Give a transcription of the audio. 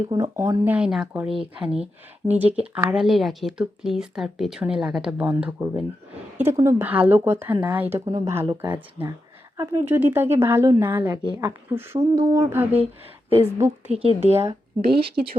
কোনো অন্যায় না করে, এখানে নিজেকে আড়ালে রাখে, তো প্লিজ তার পেছনে লাগাটা বন্ধ করবেন। এটা কোনো ভালো কথা না, এটা কোনো ভালো কাজ না। আপনার যদি তাকে ভালো না লাগে, আপনি খুব সুন্দরভাবে ফেসবুক থেকে দেয়া বেশ কিছু।